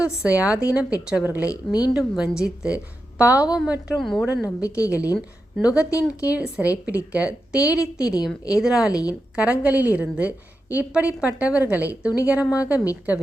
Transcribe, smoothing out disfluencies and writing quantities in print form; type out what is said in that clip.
சுயாதீனம் பெற்றவர்களை மீண்டும் வஞ்சித்து பாவம் மற்றும் மூட நம்பிக்கைகளின் நுகத்தின் கீழ் சிறைப்பிடிக்க தேடித் திரியும் எதிராளியின் கரங்களிலிருந்து இப்படிப்பட்டவர்களை துணிகரமாக மீட்க.